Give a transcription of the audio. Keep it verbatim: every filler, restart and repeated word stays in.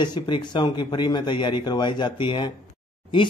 जैसी परीक्षाओं की फ्री में तैयारी करवाई जाती है। इस।